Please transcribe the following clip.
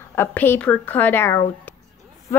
A paper cutout.